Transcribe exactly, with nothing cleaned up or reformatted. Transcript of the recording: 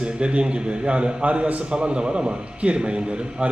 Dediğim gibi yani Aria'sı falan da var ama girmeyin derim.